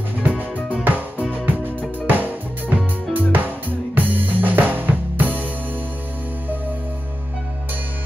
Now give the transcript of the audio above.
(no speech)